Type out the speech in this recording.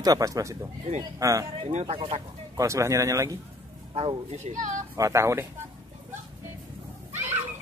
Itu apa sebelah situ? Ini. Ah. Ini tako-tako. Kalau sebelahnya lagi? Tahu isi. Oh, tahu deh.